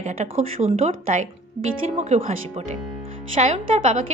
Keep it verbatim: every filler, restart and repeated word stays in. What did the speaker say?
জায়গাটা খুব সুন্দর, তাই বিথির মুখেও হাসি ফোটে। সায়ন তার বাবাকে।